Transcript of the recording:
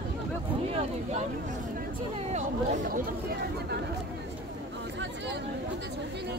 왜 고민해야 되지? 아니면 사진. 근데 저기는.